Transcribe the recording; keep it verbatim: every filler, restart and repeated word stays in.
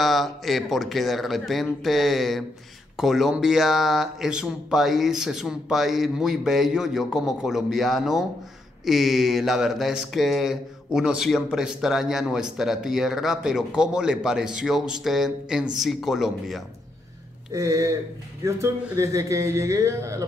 Eh, porque de repente Colombia es un país, es un país muy bello, yo como colombiano, y la verdad es que uno siempre extraña nuestra tierra, pero ¿cómo le pareció a usted en sí Colombia? Eh, yo estoy, desde que llegué a la